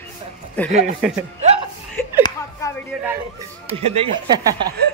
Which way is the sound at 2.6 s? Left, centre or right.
Centre.